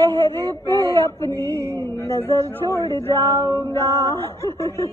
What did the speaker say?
चेहरे पे अपनी नजर छोड़ जाऊंगा।